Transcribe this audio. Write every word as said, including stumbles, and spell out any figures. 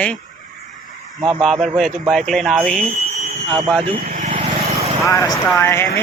માં બાબરભાઈ હજુ બાઇક લઈને આવી આ બાજુ. આ રસ્તા આવ્યા છે અમે.